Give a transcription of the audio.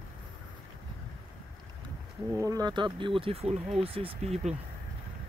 Whole lot of beautiful houses, people.